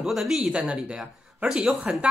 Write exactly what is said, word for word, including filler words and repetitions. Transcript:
多的利益在那里的呀，而且有很大。